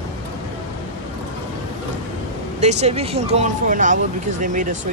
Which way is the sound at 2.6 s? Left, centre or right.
Centre.